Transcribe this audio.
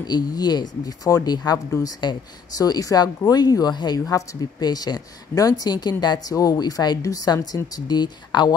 A year before they have those hair. So if you are growing your hair, you have to be patient. Don't thinking that, oh, if I do something today, I will.